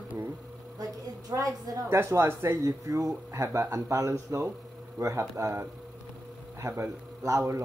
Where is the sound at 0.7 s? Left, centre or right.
Right.